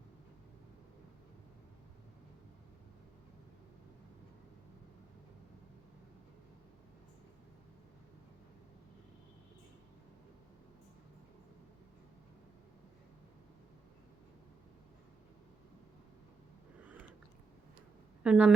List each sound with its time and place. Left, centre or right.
16.8 s chewing: centre
18.2 s speech: centre